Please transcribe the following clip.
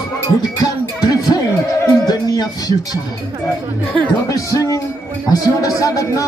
It can prevail in the near future. They'll be singing as you understand that now.